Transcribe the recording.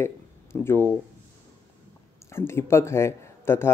जो दीपक है तथा।